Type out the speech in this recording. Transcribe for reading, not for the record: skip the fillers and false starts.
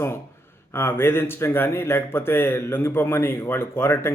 వేధించడం కానీ లేకపోతే లొంగిపోమని వాళ్ళు కోరటం.